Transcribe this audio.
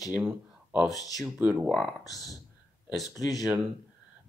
Of stupid words, exclusion.